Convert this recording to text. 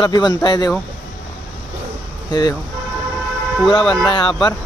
अभी बनता है, देखो ये देखो पूरा बन रहा है यहाँ पर।